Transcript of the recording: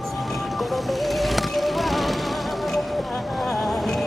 Gonna make it right.